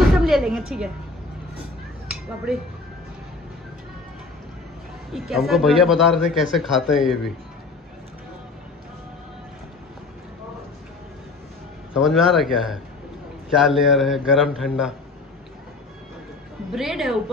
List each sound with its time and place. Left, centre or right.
0.1 s a woman's voice: centre
2.2 s a man's voice: centre
5.1 s a man's voice: centre
11.9 s a man's voice: centre
16.7 s a man's voice: centre